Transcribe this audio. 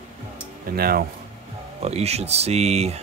And now, what you should see